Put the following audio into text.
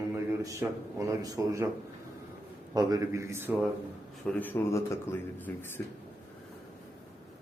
Onunla görüşeceğim. Ona bir soracağım. Haberi bilgisi var mı? Şöyle şurada takılıydı bizimkisi.